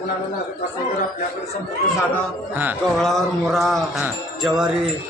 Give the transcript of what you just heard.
कोणाला लागत असेल तर आपल्याकडे संपर्क साधा. गवळार, मुरा, ज्वारी.